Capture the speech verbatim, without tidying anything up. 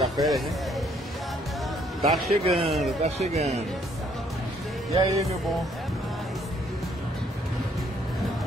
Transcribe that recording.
Férias, né? Tá chegando, tá chegando. E aí, meu bom?